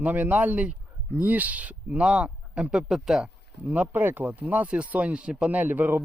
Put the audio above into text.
Номінальний, ніж на МППТ. Наприклад, у нас є сонячні панелі.